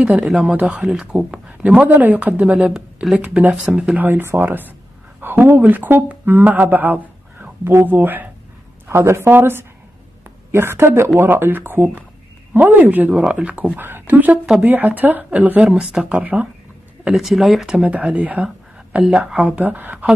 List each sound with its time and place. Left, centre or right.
0.5 s speech: centre
0.8 s speech: centre
1.8 s speech: right
2.6 s speech: centre
4.0 s speech: right
8.8 s a woman's voice: right
15.7 s speech: centre
17.1 s speech: centre
17.8 s speech: centre